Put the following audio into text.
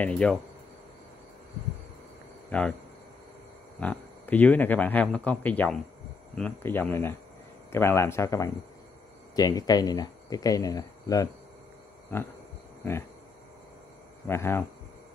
Này vô. Rồi đó, phía dưới này các bạn thấy không, nó có một cái dòng đó, cái dòng này nè, các bạn làm sao các bạn chèn cái cây này nè, cái cây này nè lên đó nè, các bạn thấy không?